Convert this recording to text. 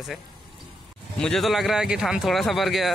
मुझे तो लग रहा है कि ठंड थोड़ा सा बढ़ गया।